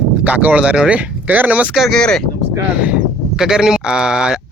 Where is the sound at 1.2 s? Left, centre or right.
Right.